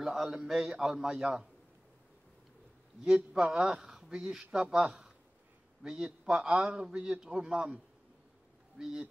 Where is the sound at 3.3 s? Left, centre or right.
Centre.